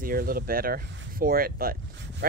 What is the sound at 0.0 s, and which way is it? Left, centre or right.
Speech, right.